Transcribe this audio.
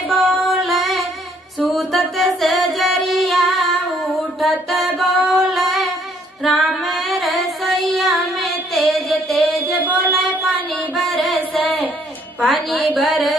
बोले, सूतत से जरिया उठत बोले, राम रसोईया में तेज तेज बोले, पानी बरसे पानी बरसे।